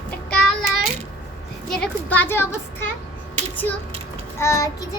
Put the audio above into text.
একটা কালার যেটা খুব বাজে অবস্থা, কিছু কি।